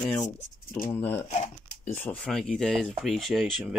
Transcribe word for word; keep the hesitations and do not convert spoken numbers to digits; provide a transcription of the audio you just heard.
Now, the one that is for Frankie Day's appreciation.